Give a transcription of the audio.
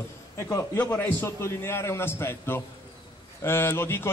Ecco, io vorrei sottolineare un aspetto, lo dico.